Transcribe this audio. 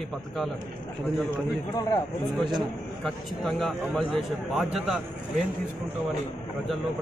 పథకాలను ప్రజలు తీసుకొచ్చి ఖచ్చితంగా అమలు చేసే బాధ్యత మేము తీసుకుంటామని ప్రజల్లో.